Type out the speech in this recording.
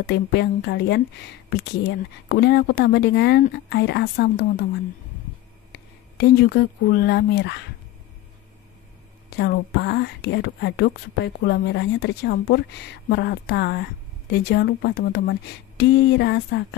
Tempe yang kalian bikin. Kemudian aku tambah dengan air asam teman-teman, dan juga gula merah. Jangan lupa diaduk-aduk supaya gula merahnya tercampur merata. Dan jangan lupa teman-teman dirasakan.